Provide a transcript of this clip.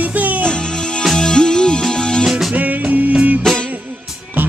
Baby.